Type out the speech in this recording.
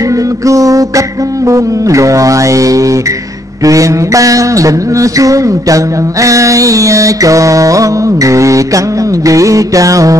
Cứu cấp muôn loài, truyền ban lệnh xuống trần ai, chọn người căn dĩ trao.